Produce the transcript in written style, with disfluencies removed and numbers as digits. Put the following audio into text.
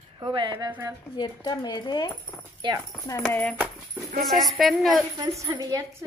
Håber jeg i hvert fald. Hjælpe dig med det, ikke? Ja. Men det ser spændende ud. Jeg kan få en serviet.